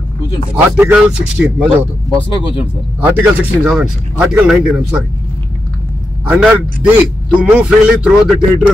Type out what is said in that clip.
కూర్చోండి sir. Article 16 మళ్ళీ చదువుతాం. బస్సులో కూర్చోండి సార్. ఆర్టికల్ 16 చదవండి sir. Article 19, I'm sorry. Under D, to move freely through the territory.